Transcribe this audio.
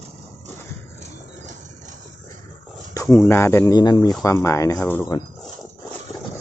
ทุ่งนาแดนนี้นั้นมีความหมายนะครับทุกคน